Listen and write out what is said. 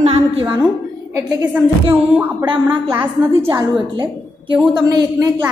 નામ કહેવાનું. એટલે કે સમજો કે હું આપણે હમણાં ક્લાસ નથી ચાલુ, એટલે કે હું તમને એકને ક્લાસ.